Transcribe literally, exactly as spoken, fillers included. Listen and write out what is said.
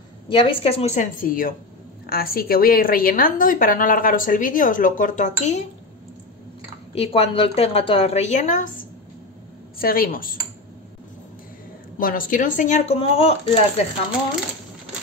Ya veis que es muy sencillo. Así que voy a ir rellenando y para no alargaros el vídeo os lo corto aquí. Y cuando tenga todas rellenas, seguimos. Bueno, os quiero enseñar cómo hago las de jamón.